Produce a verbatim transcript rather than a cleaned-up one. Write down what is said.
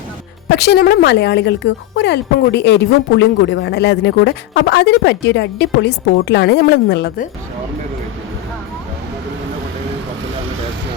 പക്ഷേ നമ്മുടെ മലയാളികൾക്ക് ഒരല്പം കൂടി എരിവും പുളിയും കൂടി വേണം അല്ലേ അതിനെ കൂടെ? അപ്പോൾ അതിന് പറ്റിയൊരു അടിപൊളി സ്പോട്ടിലാണ് നമ്മൾ ഇന്നുള്ളത്. ഷവർമ്മയൊക്കെ കഴിച്ചിരുന്നു. ഷവർമ്മ ഇതിന് മുന്നേ കൊണ്ടുപോയി കുഴപ്പമില്ല, നല്ല ടേസ്റ്റ്.